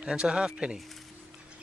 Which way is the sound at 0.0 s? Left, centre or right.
Centre.